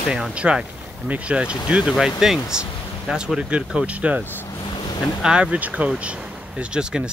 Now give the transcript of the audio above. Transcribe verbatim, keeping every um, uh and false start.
Stay on track and make sure that you do the right things. That's what a good coach does. An average coach is just gonna